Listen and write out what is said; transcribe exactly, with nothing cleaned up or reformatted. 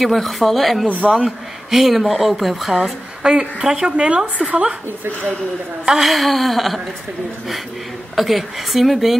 Ik ben gevallen en mijn wang helemaal open heb gehaald. Oh, je, praat je ook Nederlands toevallig? Ik begrijp Nederlands, Ah. maar ik spreek niet goed. Oké, zie je mijn benen?